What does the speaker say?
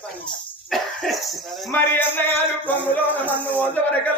మరి అన్నగారు కొంగులో నన్ను ఓసవరకల్లా.